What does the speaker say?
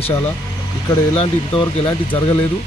ఇక్కడ ఇంతవరకు ఎలాంటి జరగలేదు.